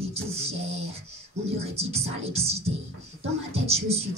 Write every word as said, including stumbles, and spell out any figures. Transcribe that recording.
Tout fier, on aurait dit que ça l'excitait. Dans ma tête, je me suis dit,